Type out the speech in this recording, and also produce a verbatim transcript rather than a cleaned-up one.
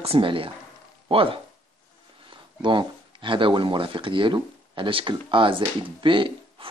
نقسم عليها، واضح؟ Donc هذا هو المرافق ديالو على شكل A زائد B.